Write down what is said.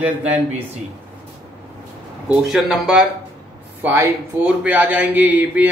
Less than BC। Question number 5 4 पे आ जाएंगे। AB।